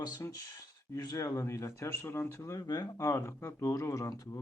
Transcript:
Basınç yüzey alanıyla ters orantılı ve ağırlıkla doğru orantılı.